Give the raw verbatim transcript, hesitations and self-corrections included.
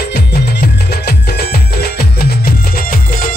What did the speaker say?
(no speech)